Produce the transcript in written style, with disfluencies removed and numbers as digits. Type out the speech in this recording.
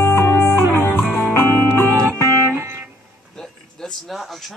That's not. I'm trying.